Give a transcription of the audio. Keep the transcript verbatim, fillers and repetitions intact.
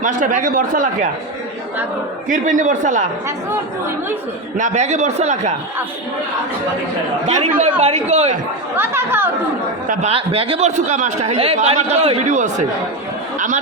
মাছটা ব্যাগে বর্ষা লাখা কিরপিন্ডি বর্ষালা না ব্যাগে বর্ষা লাখা। বাড়ি কই, বাড়ি কই? কথা কও তুমি। তা বা- ব্যাগে বর্ষু কা মাছটা? এই, বাড়ি আমার কাছে কই? ভিডিও আছে আমার।